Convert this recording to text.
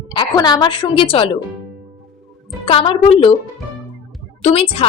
এখন আমার সঙ্গে চলো। কামার বলল, তুমি।